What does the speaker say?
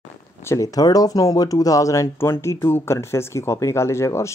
चलिए 3 November 2022 current affairs की copy निकाल लीजिएगा और।